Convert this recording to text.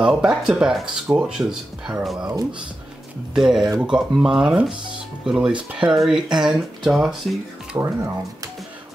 Back-to-back Scorchers parallels. There, we've got Marnus, we've got Ellyse Perry and Darcy Brown.